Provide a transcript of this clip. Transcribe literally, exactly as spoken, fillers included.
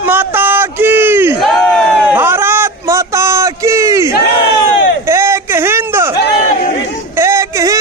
माता की, भारत माता की, एक हिंद, एक हिंद।